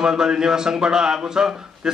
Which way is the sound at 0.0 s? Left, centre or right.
Centre.